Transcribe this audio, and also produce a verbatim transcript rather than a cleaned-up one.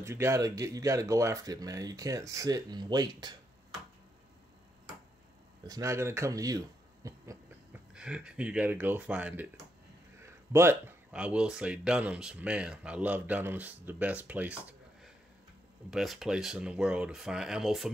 You gotta get, you gotta go after it, man. You can't sit and wait. It's not gonna come to you. You gotta go find it. But I will say Dunham's, man, I love Dunham's, the best place, best place in the world to find ammo for